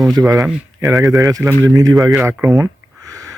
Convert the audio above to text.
বাগান। এর আগে দেখাচ্ছিলাম যে মিলিবাগের আক্রমণ।